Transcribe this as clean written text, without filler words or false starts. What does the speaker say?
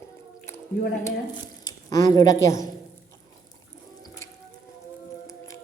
ചൂടാക്കിയതാ. ആ, ചൂടാക്കിയോ.